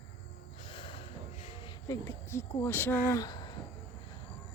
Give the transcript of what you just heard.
দেখতে কি কুয়াশা।